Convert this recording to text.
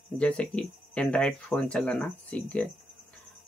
जैसे कि Android phone चलाना सीख गए।